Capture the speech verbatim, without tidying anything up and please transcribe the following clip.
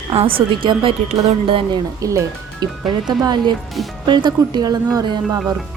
ആസ്വദിക്കാൻ പറ്റിയിട്ടുള്ളത് കൊണ്ട് തന്നെയാണ്, ഇല്ലേ? ഇപ്പോഴത്തെ ബാല്യ ഇപ്പോഴത്തെ കുട്ടികളെന്ന് പറയുമ്പോൾ അവർ.